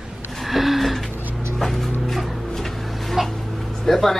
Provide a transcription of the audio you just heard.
Step on.